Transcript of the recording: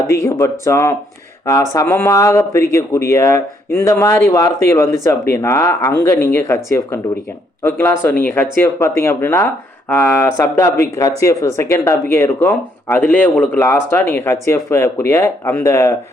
அதிகபட்சம், சமமாக பிரிக்கக்கூடிய இந்த மாதிரி வார்த்தைகள் வந்துச்சு அப்படின்னா அங்கே நீங்கள் ஹெச்எஃப் கண்டுபிடிக்கணும். ஓகேங்களா? ஸோ நீங்கள் ஹெச்எஃப் பார்த்தீங்க அப்படின்னா subtopic HF second டாப்பிக்கே இருக்கும். அதிலே உங்களுக்கு லாஸ்ட்டாக நீங்கள் ஹெச்எஃப் குரிய அந்த